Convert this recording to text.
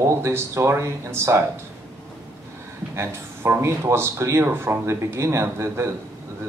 All this story inside. And for me it was clear from the beginning that